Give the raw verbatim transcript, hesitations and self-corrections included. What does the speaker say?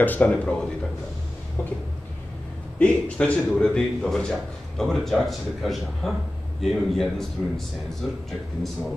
Šta ne provodi i tako dalje. Ok. I šta će da uradi dobar đak? Dobar đak će da kaže: aha, ja imam jedan strujni senzor, čekajte, nisam ovo.